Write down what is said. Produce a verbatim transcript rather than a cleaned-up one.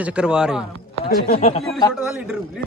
अच्छा, करवा रहे हो। अच्छा अच्छा। लीडर, छोटा सा लीडर हूँ।